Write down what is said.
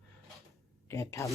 จะทำ